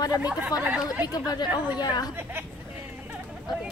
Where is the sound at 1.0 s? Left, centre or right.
Left.